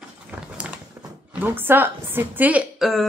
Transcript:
Donc ça, c'était...